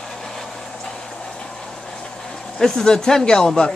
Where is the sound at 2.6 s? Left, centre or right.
Centre.